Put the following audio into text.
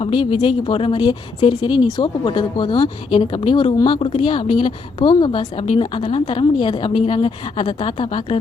அப்படியே விஜய்க்கு போடுற மாதிரியே, சரி சரி நீ சோப்பு போட்டது போதும், எனக்கு அப்படியே ஒரு உமா கொடுக்குறியா அப்படிங்கிற, போங்க பாஸ் அப்படின்னு, அதெல்லாம் தர முடியாது அப்படிங்கிறாங்க. அதை தாத்தா பார்க்குறாரு.